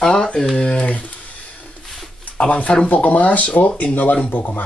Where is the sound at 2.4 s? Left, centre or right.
Left.